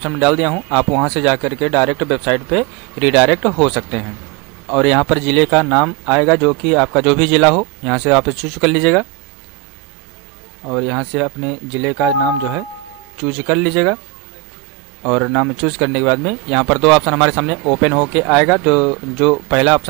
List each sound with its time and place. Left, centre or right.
0.0 s speech: centre
10.6 s speech: centre
13.2 s speech: centre
15.0 s speech: centre